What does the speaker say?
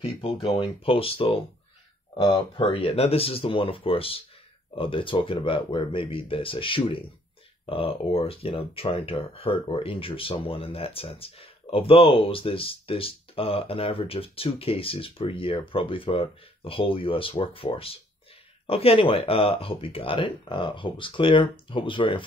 people going postal per year. Now, this is the one, of course, they're talking about where maybe there's a shooting or, you know, trying to hurt or injure someone in that sense. Of those, there's an average of 2 cases per year, probably throughout the whole U.S. workforce. Okay, anyway, I hope you got it. I hope it was clear. I hope it was very informative.